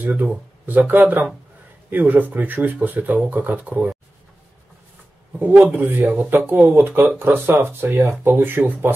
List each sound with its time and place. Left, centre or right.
0.7 s speech: right
5.4 s speech: right